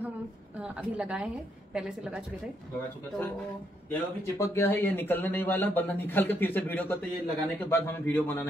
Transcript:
हम अभी लगाए हैं, पहले से लगा चुके थे। लगा चुके थे। ये अभी चिपक गया है, ये निकलने नहीं वाला, वरना निकाल के फिर से वीडियो करते। ये लगाने के बाद हमें वीडियो बनाना।